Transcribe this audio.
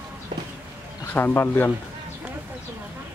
อาคารบ้านเรือน